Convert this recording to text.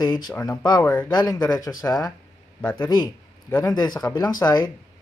Or ng power galing diretso sa battery. Ganon din sa kabilang side.